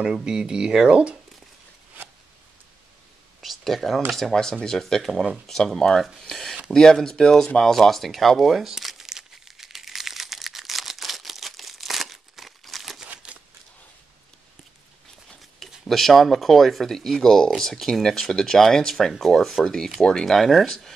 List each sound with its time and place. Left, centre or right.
0.0 s speech: right
3.4 s speech: centre
5.0 s speech: centre
7.8 s crumpling: centre
9.8 s a sound: centre
15.8 s speech: centre